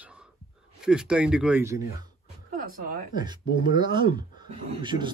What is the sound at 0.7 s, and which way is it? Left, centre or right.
Speech, centre.